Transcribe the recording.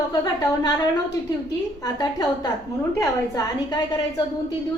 लोक घाटावर नारळ नव्हती ठेवती, आता ठेवतात म्हणून ठेवायचं. आणि काय करायचं, 2-3 दिवस.